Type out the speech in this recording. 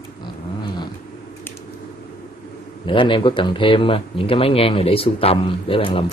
Nữa anh em có cần thêm những cái máy ngang này để sưu tầm, để bạn làm.